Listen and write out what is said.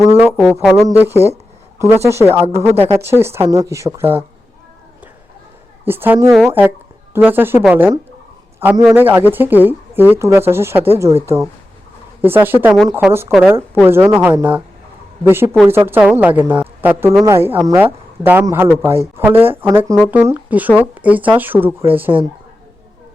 মূল্য ও ফলন দেখে তুলা চাষে আগ্রহ দেখাচ্ছে স্থানীয় কৃষকরা। স্থানীয় এক তুলা চাষি বলেন, আমি অনেক আগে থেকেই এই তুলা চাষের সাথে জড়িত। এ চাষে তেমন খরচ করার প্রয়োজন হয় না, বেশি পরিচর্যাও লাগে না। তার তুলনায় আমরা দাম ভালো পাই। ফলে অনেক নতুন কৃষক এই চাষ শুরু করেছেন।